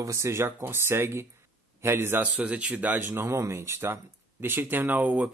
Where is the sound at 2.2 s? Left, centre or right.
Centre.